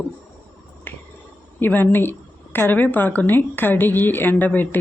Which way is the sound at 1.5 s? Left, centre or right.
Left.